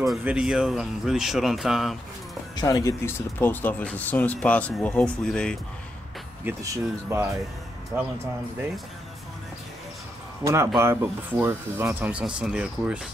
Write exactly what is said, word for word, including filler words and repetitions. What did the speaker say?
Short video. I'm really short on time. Trying to get these to the post office as soon as possible. Hopefully they get the shoes by Valentine's Day. Well, not by, but before, because Valentine's on Sunday, of course.